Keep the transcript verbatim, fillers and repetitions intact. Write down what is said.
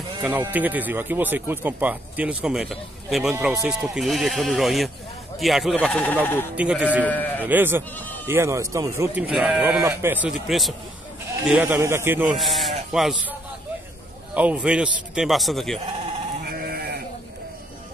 Canal Tinga Tiziu. Aqui você curte, compartilha e comenta. Lembrando para vocês, continue deixando o joinha, que ajuda bastante o canal do Tinga Tiziu, beleza? E é nóis, estamos juntos e misturados. Vamos na peça de preço diretamente aqui nos quase ovelhas que tem bastante aqui, ó.